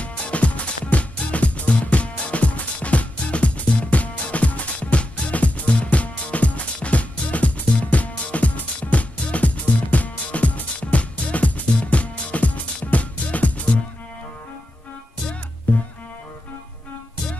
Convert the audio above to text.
(no speech)